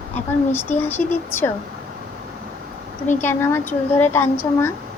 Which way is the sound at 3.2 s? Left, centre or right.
Centre.